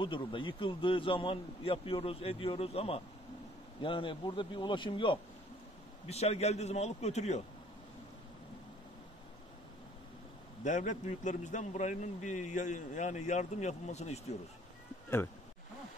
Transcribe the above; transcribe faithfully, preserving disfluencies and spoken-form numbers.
Bu durumda yıkıldığı zaman yapıyoruz, ediyoruz ama yani burada bir ulaşım yok. Bir sel geldiği zaman alıp götürüyor. Devlet büyüklerimizden buranın bir yani yardım yapılmasını istiyoruz. Evet.